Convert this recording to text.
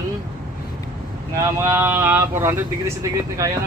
Nga mga 400 degrees centigrade kaya na.